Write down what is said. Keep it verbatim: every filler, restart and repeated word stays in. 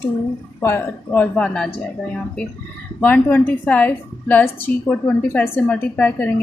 To और one आ जाएगा यहाँ पे। One twenty five plus three को ट्वेंटी फाइव से मल्टीप्लाई करेंगे।